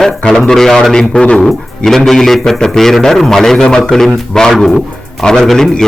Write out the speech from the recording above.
கலந்துரையாடலின் போது இலங்கையில் ஏற்பட்ட பேரிடர், மலையக மக்களின் வாழ்வு, அவர்களின்